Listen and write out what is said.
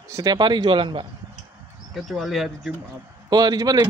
Setiap hari jualan, Pak? Kecuali hari Jumat. Oh, hari Jumat libur.